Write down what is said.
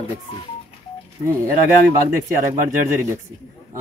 দেখছি। হ্যাঁ, এর আগে আমি বাঘ দেখছি, আর একবার জেরজেরি দেখছি।